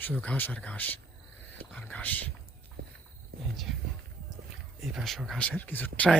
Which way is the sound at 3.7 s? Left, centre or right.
Centre.